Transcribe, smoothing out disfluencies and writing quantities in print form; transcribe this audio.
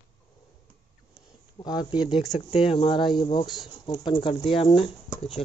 आप ये देख सकते हैं हमारा ये बॉक्स ओपन कर दिया हमने। तो चलिए।